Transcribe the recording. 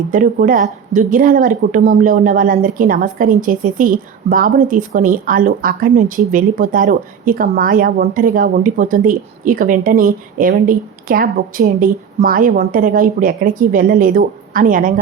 ఇద్దరు కూడా దుగ్గిరాల వారి కుటుంబంలో ఉన్న వాళ్ళందరికీ నమస్కరించేసేసి బాబును తీసుకొని వాళ్ళు అక్కడి నుంచి వెళ్ళిపోతారు. ఇక మాయ ఒంటరిగా ఉండిపోతుంది. ఇక వెంటనే ఏవండి క్యాబ్ బుక్ చేయండి, మాయ ఒంటరిగా ఇప్పుడు ఎక్కడికి వెళ్ళలేదు అని అనగా.